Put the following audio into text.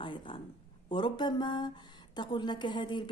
أيضا. وربما تقول لك هذه.